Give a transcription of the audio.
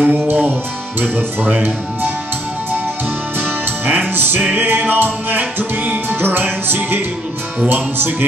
Walk with a friend and sit on that green grassy hill once again.